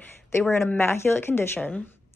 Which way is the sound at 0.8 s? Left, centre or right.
Left.